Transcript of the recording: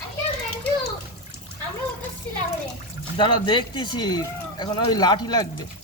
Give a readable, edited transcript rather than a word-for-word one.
দাঁড়া দেখতেছি, এখন ওই লাঠি লাগবে।